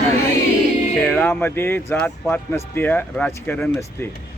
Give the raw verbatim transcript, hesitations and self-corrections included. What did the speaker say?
खेळामध्ये जातपात नसते, राजकारण नसते.